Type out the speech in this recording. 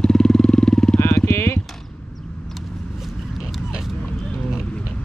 Okey.